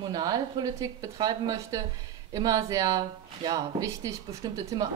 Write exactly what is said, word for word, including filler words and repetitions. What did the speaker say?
Kommunalpolitik betreiben möchte, immer sehr, ja, wichtig, bestimmte